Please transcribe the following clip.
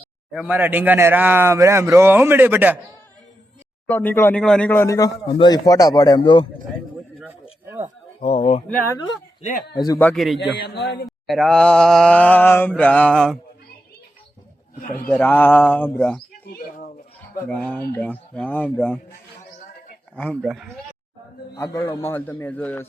એ મારા ઢીંગાને રામ રામ રોવા હું મળે બેટા. નીકળો નીકળો નીકળો નીકળો. આમ જો, ઈ ફોટા પડે આમ જો. હો હો, હજુ બાકી રહી ગયો. રામ રામ રામ રામ રામ રામ રામ રામ રામ રામ. આગળનો માહોલ તમે જોયો.